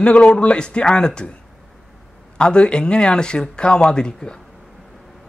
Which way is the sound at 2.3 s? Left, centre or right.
Centre.